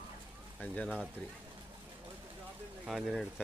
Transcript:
అంజనాద్రి ఆంజనేయుడు.